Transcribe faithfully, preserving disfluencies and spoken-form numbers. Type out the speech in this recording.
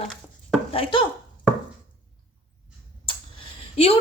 তাই তো? ইউ.